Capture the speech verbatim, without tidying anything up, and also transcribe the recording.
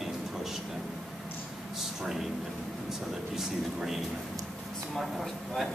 Being pushed and strained and, and so that you see the grain. So my question, my